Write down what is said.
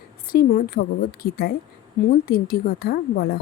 শ্রীমদ্ ভগবদ্ গীতায় মূল তিনটি কথা বলা।